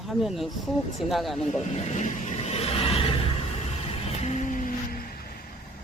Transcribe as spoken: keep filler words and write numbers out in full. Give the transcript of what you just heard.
하면은 훅 지나가는 거네. 음.